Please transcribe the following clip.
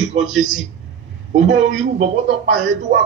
Nǹkan ṣe sí bòbó irú bọ̀bọ̀ tó pa yẹn tó wá.